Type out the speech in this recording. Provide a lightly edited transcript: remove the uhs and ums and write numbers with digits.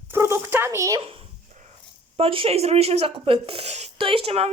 Produktami, bo dzisiaj zrobiliśmy zakupy. To jeszcze mam.